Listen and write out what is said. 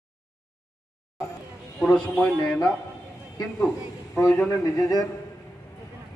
কোনো সময় নেয় না, কিন্তু প্রয়োজনে নিজেদের।